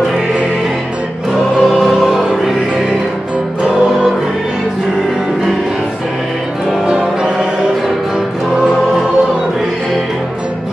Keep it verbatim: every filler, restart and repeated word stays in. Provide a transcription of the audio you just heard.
Glory, glory to his name forever. Glory.